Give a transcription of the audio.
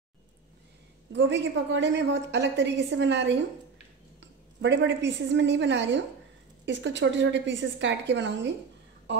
गोभी के पकौड़े मैं बहुत अलग तरीके से बना रही हूँ, बड़े बड़े पीसेस में नहीं बना रही हूँ, इसको छोटे छोटे पीसेस काट के बनाऊँगी।